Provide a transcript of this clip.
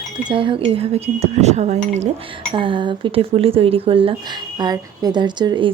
তো যাই হোক, এইভাবে কিন্তু আমরা সবাই মিলে পিঠে পুলি তৈরি করলাম। আর দেদারজোর এই।